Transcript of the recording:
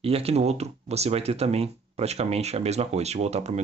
E aqui no outro você vai ter também praticamente a mesma coisa. Deixa eu voltar para o menu.